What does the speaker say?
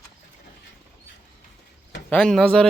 Ben nazara.